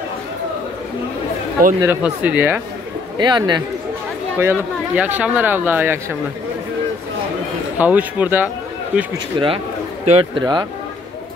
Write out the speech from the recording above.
10 lira fasulye. E anne koyalım. İyi akşamlar abla, iyi akşamlar. Havuç burada 3,5 lira, 4 lira.